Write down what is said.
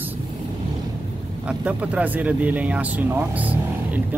A tampa traseira dele é em aço inox, ele tem